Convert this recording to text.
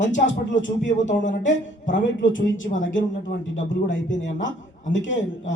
మంచి హాస్పిటల్లో చూపించబోతా ఉన్నానంటే ప్రైవేట్లో చూపించి మా దగ్గర ఉన్నటువంటి డబ్బులు కూడా అయిపోయినాయి అన్న, అందుకే.